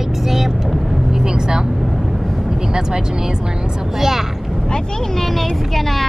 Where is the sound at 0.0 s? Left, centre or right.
Centre.